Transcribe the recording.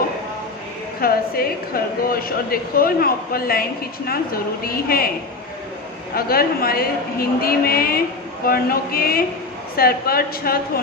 ख से खरगोश। और देखो यहाँ ऊपर लाइन खींचना ज़रूरी है। अगर हमारे हिंदी में वर्णों के सर पर छत।